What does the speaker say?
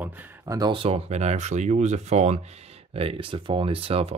And also when I actually use the phone, is the phone itself.